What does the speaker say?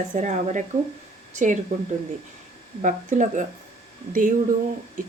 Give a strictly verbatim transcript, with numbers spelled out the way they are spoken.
దసరా వరకు చేరుకుంటుంది. భక్తుల దేవుడు.